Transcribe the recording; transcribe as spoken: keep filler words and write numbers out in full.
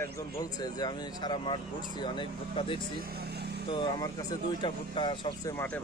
একজন বলছে যে আমি সারা মাঠ ঘুরছি, অনেক ভুট্টা দেখছি, তো আমার কাছে দুইটা ভুট্টা সবচেয়ে মাঠে।